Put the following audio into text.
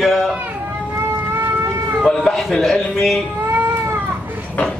والبحث العلمي.